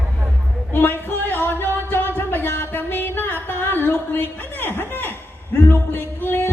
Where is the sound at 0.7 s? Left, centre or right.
Left.